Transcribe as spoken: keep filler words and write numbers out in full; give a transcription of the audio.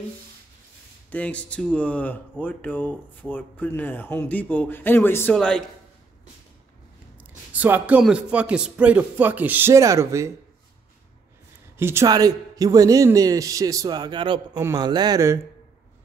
Thanks to uh, Ortho for putting it at Home Depot. Anyway, so like, so I come and fucking spray the fucking shit out of it. He tried to, he went in there and shit, so I got up on my ladder.